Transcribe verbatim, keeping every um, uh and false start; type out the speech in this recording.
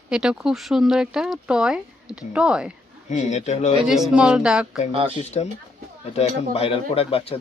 এটা খুব সুন্দর একটা টয়, এটা টয়। হুম, এটা হলো এই যে small duck। Penguin system, এটা এখন ভাইরাল প্রোডাক্ট বাচ্চা।